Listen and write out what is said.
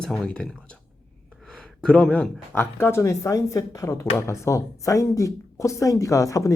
상황이 되는 거죠. 그러면 아까 전에 사인 세타로 돌아가서 사인 d, 코사인 d가 4분의